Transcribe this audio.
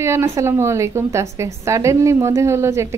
আসসালামু আলাইকুম। তো আজকে সাডেনলি মনে হলো যে একটা